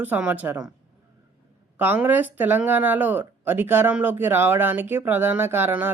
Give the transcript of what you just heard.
సమాచారం. కాంగ్రెస్ తెలంగాణలో అధికారంలోకి రావడానికి ప్రధాన కారణాలు.